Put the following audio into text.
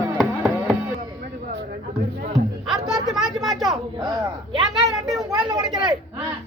அடுத்த வருஷம் மாற்றி மாற்றம் ஏங்க ரெண்டையும் கோயில்ல உடைக்கிறேன்.